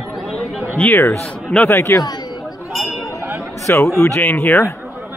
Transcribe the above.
Years. No, thank you. So Ujjain here.